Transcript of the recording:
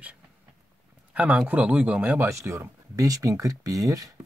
Hemen kuralı uygulamaya başlıyorum. 5041.